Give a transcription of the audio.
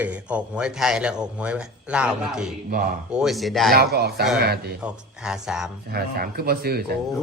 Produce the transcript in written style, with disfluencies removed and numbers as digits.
ออกหวยไทยแล้วออกหวยลาวเมื่อกี้ บ่ โอ้ยเสียดาย ลาวก็ออก35ติ ออก53 53คือบ่ซื้อ โอ้ ซั่น